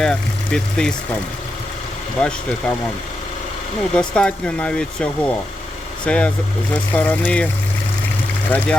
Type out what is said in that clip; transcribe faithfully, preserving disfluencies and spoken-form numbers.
Під тиском. Бачите, там он. Ну, достатньо навіть цього. Це з- зі сторони радіатора.